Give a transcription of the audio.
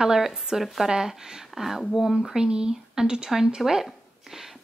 Color. It's sort of got a warm, creamy undertone to it.